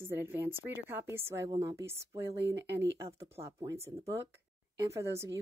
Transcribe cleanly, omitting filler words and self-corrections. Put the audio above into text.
This is an advanced reader copy, so I will not be spoiling any of the plot points in the book. And for those of you